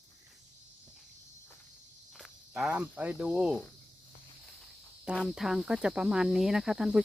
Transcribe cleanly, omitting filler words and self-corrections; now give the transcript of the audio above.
ตามไปดู ตามทางก็จะประมาณนี้นะคะท่านผู้